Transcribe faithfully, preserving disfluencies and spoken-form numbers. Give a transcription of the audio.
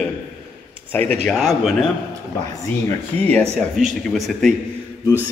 Saída de água, né? O barzinho aqui, essa é a vista que você tem do